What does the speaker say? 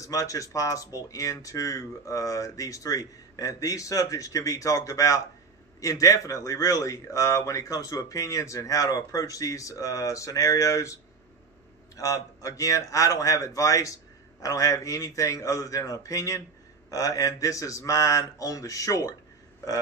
Much as possible into these three. And these subjects can be talked about indefinitely, really, when it comes to opinions and how to approach these scenarios. Again, I don't have advice. I don't have anything other than an opinion, and this is mine on the short.